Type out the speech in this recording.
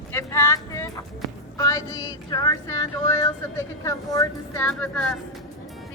Impacted by the tar sand oil, so if they could come forward and stand with us.